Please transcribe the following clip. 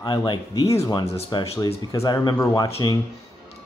I like these ones especially is because I remember watching